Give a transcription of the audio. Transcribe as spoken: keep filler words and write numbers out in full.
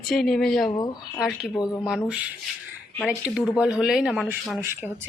নিচে নেমে যাব। আর কি বলবো, মানুষ মানে একটু দুর্বল হলেই না মানুষ মানুষকে হচ্ছে।